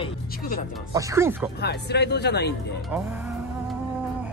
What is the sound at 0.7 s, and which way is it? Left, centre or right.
Speech, centre.